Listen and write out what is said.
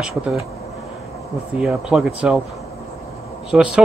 With the plug itself. So it's